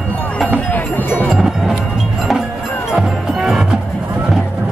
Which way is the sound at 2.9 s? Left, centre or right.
Centre.